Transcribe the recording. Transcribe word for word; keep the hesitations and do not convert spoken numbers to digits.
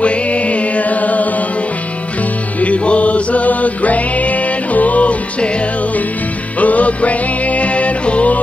Well. It was a grand hotel, a grand hotel.